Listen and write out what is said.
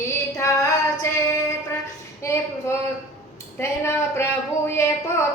દીઠા છે તેના પ્રભુએ.